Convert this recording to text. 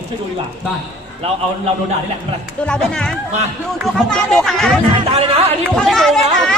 ช่วยดูดีกว่า ได้ เราเอาเราโดนด่านี่แหละไม่เป็นไร ดูเราด้วยนะ มา ดูข้างหน้า ดูข้างหน้า สายตาเลยนะ อันนี้ผมไม่โกงนะ